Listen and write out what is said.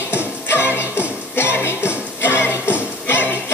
Penny, every penny, every.